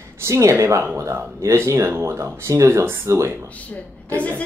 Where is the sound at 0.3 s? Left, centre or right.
Right.